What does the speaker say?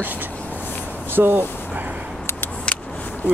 So.